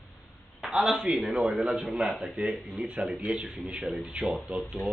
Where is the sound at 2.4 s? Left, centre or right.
Right.